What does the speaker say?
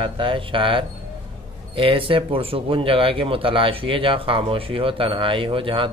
आता है। शायर ऐसे पुरसुकून जगह के मुतलाशी है जहाँ खामोशी हो, तन्हाई हो, जहाँ।